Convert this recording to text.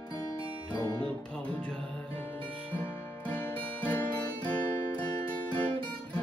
Don't apologize.